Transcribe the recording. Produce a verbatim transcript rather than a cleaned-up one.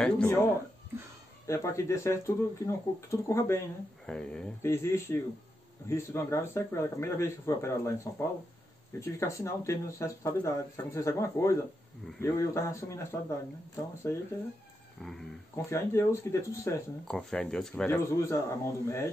E o melhor é para que dê certo tudo, que, não, que tudo corra bem, né? É. Porque existe o risco de uma grave sequela. A primeira vez que eu fui operado lá em São Paulo, eu tive que assinar um termo de responsabilidade. Se acontecesse alguma coisa, uhum. eu estava assumindo a responsabilidade, né? Então isso aí é que é uhum. confiar em Deus, que dê tudo certo, né? Confiar em Deus que vai dar. Deus Usa a mão do médico.